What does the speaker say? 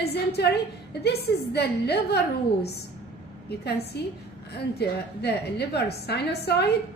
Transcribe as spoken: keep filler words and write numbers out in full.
Mesentery. This is the liver rose. You can see, and uh, the liver sinusoid.